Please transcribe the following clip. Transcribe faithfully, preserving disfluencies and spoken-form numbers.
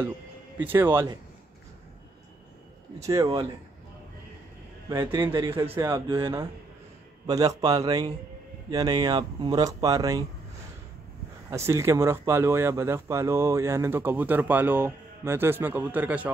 पीछे वॉल है, पीछे वॉल है। बेहतरीन तरीके से आप जो है ना बतख पाल रही या नहीं, आप मुर्ग़ पाल रही, असील के मुर्ग़ पालो या बतख पालो या नहीं तो कबूतर पालो। मैं तो इसमें कबूतर का शौक।